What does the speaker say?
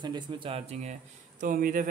इसमें चार्जिंग है। तो उम्मीद है।